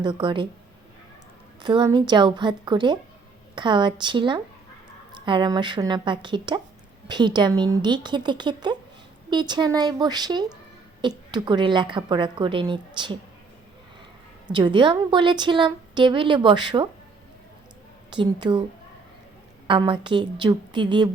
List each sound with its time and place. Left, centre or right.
0.0 s a woman's voice: right
1.6 s a woman's voice: centre
14.4 s a woman's voice: centre
18.1 s a woman's voice: centre
19.6 s a woman's voice: right